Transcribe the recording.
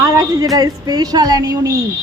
আর আছে যেটা special and unique.